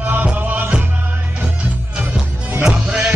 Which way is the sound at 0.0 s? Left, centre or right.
Right.